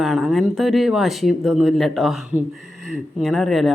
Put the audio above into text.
വേണം, അങ്ങനത്തെ ഒരു വാശിയും ഇതൊന്നും ഇല്ല കേട്ടോ. ഇങ്ങനെ അറിയാലോ.